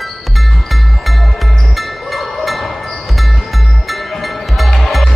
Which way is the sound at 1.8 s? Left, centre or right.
Centre.